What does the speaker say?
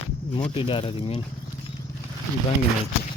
મોટી ડાર હતી મેન, એ ભાંગી નાખી.